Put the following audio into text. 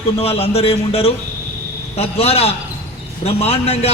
ఉన్న వాళ్ళందరూ ఏముండరు. తద్వారా బ్రహ్మాండంగా.